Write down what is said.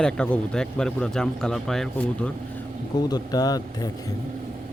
একটা কবুতর, একবারে পুরো জাম কালার পায়ের কবুতর। কবুতরটা দেখেন।